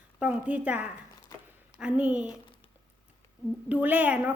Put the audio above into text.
ต้องที่จะ อันนี้ ดูแลเนาะ